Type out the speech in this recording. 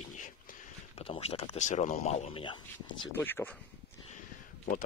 Потому что как-то все равно мало у меня цветочков. Вот.